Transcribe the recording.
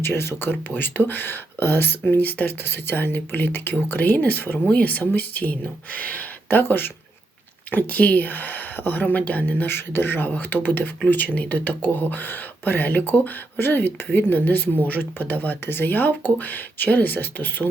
Через Укрпошту Міністерство соціальної політики України сформує самостійно. Також ті громадяни нашої держави, хто буде включений до такого переліку, вже відповідно не зможуть подавати заявку через застосунок.